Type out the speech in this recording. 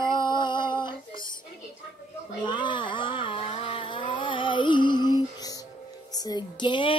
Vibes together.